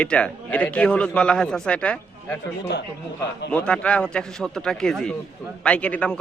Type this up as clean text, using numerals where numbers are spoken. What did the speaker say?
এটা কি হলুদ বলা হয় চাচা? এটা 170 মুখা। মোতাটা হচ্ছে 170 টাকা কেজি। পাইকারি দাম।